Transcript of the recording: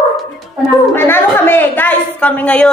Panalo kami, guys. Kami ngayon.